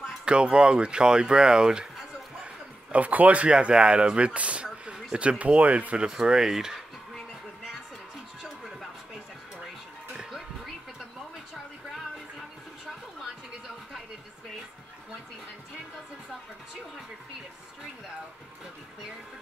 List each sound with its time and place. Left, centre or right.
0.2 s speech: centre
2.4 s a sound: right
3.4 s speech: centre
4.8 s a sound: right
5.4 s speech: right; by 6.8 s centre
10.1 s music: centre